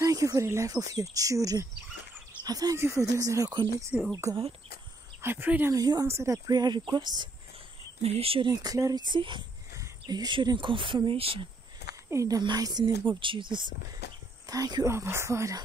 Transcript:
Thank you for the life of your children. I thank you for those that are connecting, oh God. I pray that may you answer their prayer requests. May you show them clarity. May you show them confirmation. In the mighty name of Jesus. Thank you, Abba Father.